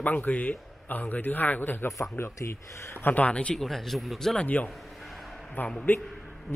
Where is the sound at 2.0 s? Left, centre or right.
Left.